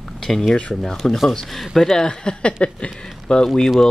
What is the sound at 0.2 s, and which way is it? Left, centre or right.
Speech, centre.